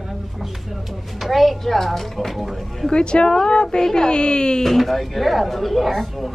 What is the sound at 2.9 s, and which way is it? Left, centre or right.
Speech, left.